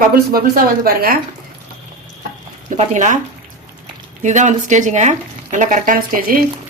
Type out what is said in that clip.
பபுள்ஸாக வந்து பாருங்க. இது பார்த்தீங்களா, இதுதான் வந்து ஸ்டேஜுங்க. நல்லா கரெக்டான ஸ்டேஜ்.